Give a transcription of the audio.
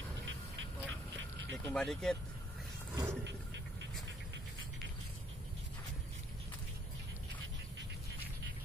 Dikumbah dikit.